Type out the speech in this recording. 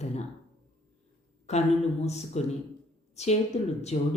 కనులు మూసుకుని చేతులు జోడి.